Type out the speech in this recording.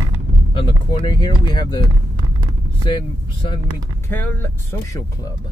On the corner here we have the San Michele Social Club.